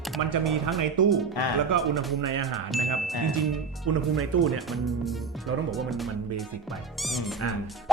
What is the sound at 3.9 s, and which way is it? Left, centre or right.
Speech, right.